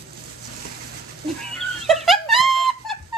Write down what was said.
(no speech)